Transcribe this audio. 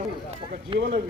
ఒక జీవన.